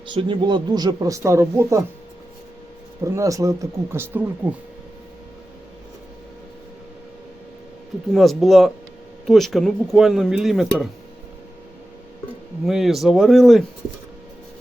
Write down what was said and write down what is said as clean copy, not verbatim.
Сьогодні була дуже проста робота. Принесли таку каструльку. Тут у нас була точка, ну, буквально міліметр. Ми її заварили.